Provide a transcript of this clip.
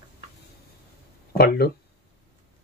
பல்லு.